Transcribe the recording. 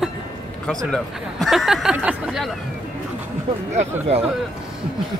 Gezellig. Het is gezellig. Echt gezellig.